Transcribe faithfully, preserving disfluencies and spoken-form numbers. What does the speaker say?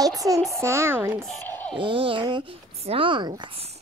And sounds and songs.